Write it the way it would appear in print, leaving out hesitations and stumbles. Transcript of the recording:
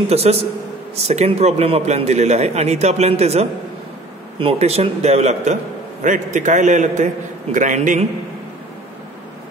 तसंच second problem आपल्याला दिलेला आहे आणि इथं आपल्याला त्याचं नोटेशन द्यावं लागतं, राईट? ते काय लिहायला लागतं? ग्राइंडिंग.